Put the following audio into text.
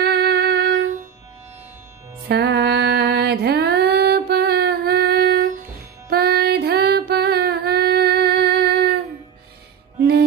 सा ध प प ध प।